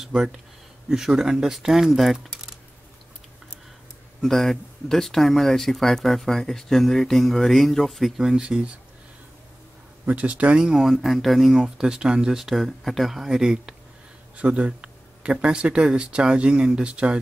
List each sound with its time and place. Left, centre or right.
0.1 s speech: centre
4.2 s speech: centre
8.2 s speech: centre
10.0 s speech: right
10.6 s speech: centre
14.3 s speech: right